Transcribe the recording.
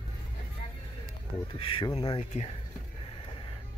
Вот еще Nike.